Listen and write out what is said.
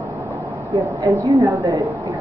Yes, as you know, the